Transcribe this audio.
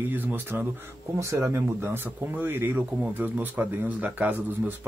Vídeos mostrando como será minha mudança, como eu irei locomover os meus quadrinhos da casa dos meus pais.